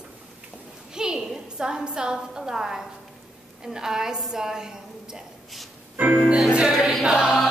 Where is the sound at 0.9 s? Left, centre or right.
Centre.